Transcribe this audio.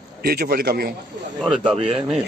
¿Y el chofer del camión? No, le está bien, mira.